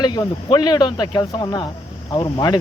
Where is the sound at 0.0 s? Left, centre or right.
Centre.